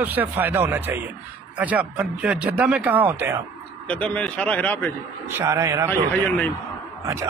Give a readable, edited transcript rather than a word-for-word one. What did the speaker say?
उससे फ़ायदा होना चाहिए। अच्छा, जद्दा में कहाँ होते हैं आप? जद्दा में शारा हिरा पे जी। शारा हिरा पे। नहीं। अच्छा।